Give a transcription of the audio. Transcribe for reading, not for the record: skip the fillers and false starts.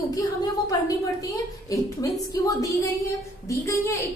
क्योंकि हमें वो पढ़नी पड़ती है, it means कि वो दी गई है, दी गई है।